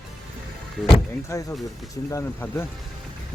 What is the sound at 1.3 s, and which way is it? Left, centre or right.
Speech, centre.